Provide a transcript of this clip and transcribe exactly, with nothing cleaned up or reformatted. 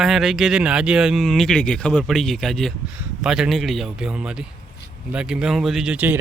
અહીંયા રહી ગઈ હતી ને આજે એમ નીકળી ગઈ, ખબર પડી ગઈ કે આજે પાછળ નીકળી જાવ ભેહુંમાંથી. બાકી ભેહું બધી જો ચઈ.